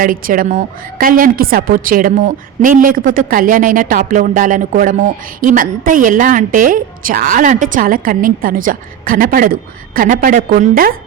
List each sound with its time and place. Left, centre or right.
0.0 s a woman's voice: right